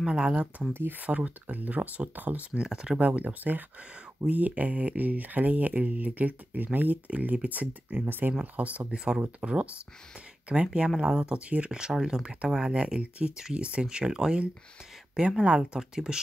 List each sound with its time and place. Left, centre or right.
0.0 s speech: centre
0.7 s speech: right
1.0 s speech: right
2.5 s speech: centre
3.0 s speech: right
3.9 s speech: right
8.5 s speech: right
8.9 s speech: centre